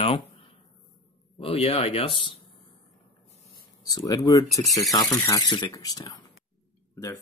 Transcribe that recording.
No? Well, yeah, I guess. So Edward took Sir Topham Hatt to Vickerstown. Their